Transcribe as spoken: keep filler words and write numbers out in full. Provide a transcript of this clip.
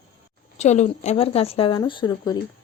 চলুন এবার গাছ লাগানো শুরু করি।